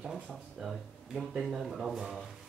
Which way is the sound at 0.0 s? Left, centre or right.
Centre.